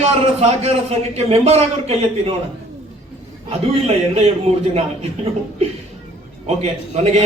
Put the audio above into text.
ಸಹಕಾರ ಸಂಘಕ್ಕೆ ಮೆಂಬರ್ ಆಗೋರು ಕೈ ಎತ್ತಿ ನೋಡ. ಅದು ಇಲ್ಲ, ಎರಡೇ ಎರಡು ಮೂರು ಜನ. ಓಕೆ, ನನಗೆ.